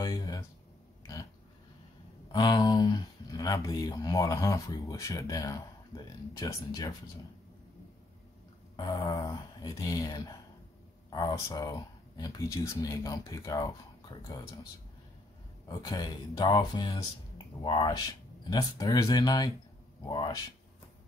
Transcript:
That's, yeah. And I believe Marlon Humphrey will shut down Justin Jefferson. And then also MP Juice Man gonna pick off Kirk Cousins. Okay, Dolphins, wash. And that's Thursday night, wash.